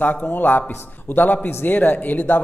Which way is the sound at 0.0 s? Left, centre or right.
Left.